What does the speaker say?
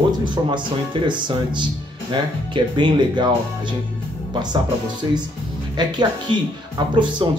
Outra informação interessante, né, que é bem legal a gente passar para vocês, é que aqui a profissão